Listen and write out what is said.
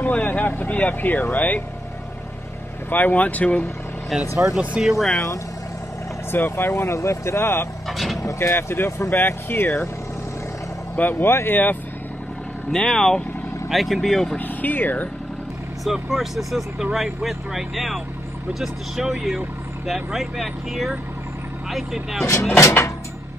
Normally I'd have to be up here, right? If I want to, and it's hard to see around. So if I want to lift it up, okay, I have to do it from back here. But what if now I can be over here? So of course this isn't the right width right now, but just to show you that right back here, I can now lift.